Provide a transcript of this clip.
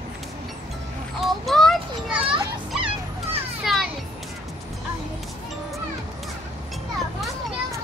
Oh, what? No, sun. I hate sun.